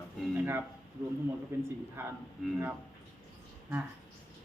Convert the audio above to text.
นะครับ รวมทั้งหมดก็เป็น 4,000 นะครับ